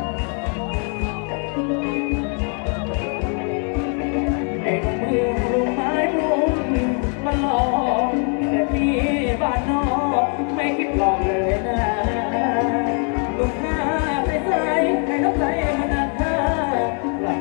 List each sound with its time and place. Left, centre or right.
4.2 s music: centre